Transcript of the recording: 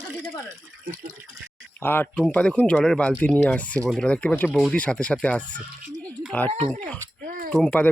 আর টুম্পা দেখুন জলের বালতি নিয়ে আসছে বন্ধুরা, দেখতে পাচ্ছ বৌদি সাথে সাথে আসছে। আর টুম্পা।